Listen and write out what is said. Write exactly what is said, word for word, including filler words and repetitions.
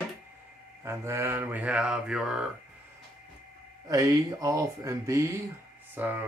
And then we have your A off and B. So